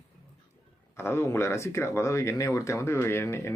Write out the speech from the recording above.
அதாவது உங்களை ரசிக்கிற, அதாவது என்னை ஒருத்தன் வந்து என்னை.